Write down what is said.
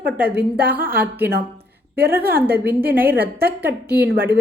விந்தாக ஆக்கினோம். பிறகு அந்த விந்தினை இரத்தக்கட்டியின் வடிவ.